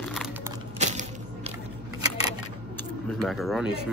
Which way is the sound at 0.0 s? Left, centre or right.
Centre.